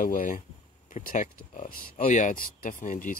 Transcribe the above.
Protect us. Oh yeah, it's definitely in Jesus.